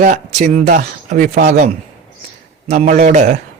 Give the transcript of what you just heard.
ചിന്ത വിഭാഗം നമ്മളോട്.